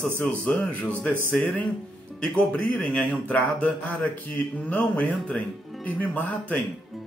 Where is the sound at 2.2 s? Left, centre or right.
Centre.